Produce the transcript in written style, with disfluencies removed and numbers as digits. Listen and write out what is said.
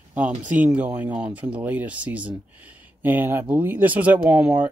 theme going on from the latest season. And I believe this was at Walmart.